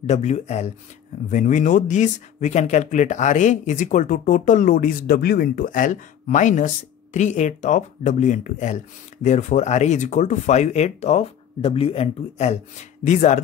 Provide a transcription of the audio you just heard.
WL. When we know this, we can calculate RA is equal to total load is W into L minus 3/8 of W into L. Therefore, RA is equal to 5/8 of W into L. These are